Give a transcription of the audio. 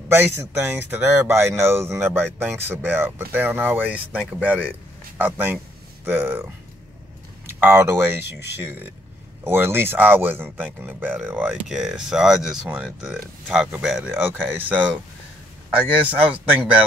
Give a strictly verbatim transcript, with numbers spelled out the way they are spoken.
Basic things that everybody knows and everybody thinks about, but they don't always think about it, I think, the all the ways you should. Or at least I wasn't thinking about it like that. So I just wanted to talk about it. Okay, so I guess I was thinking about